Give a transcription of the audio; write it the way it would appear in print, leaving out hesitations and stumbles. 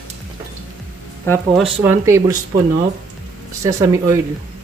Tapos, 1 tablespoon of sesame oil.